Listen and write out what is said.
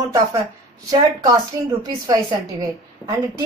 Of a shirt costing rupees 575 and T.